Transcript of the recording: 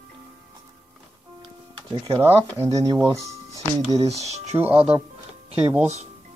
Take it off, and then you will see there is two other cables.